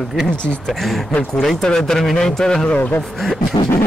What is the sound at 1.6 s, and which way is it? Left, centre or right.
Music, centre.